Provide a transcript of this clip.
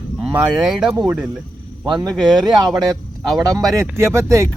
മഴയുടെ മൂഡിൽ വന്ന് കയറി അവിടം വരെ എത്തിയപ്പോഴത്തേക്ക്.